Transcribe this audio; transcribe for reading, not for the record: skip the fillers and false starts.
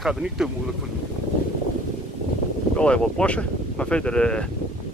Ik ga er niet te moeilijk voor doen. Wel even wat plassen, maar verder.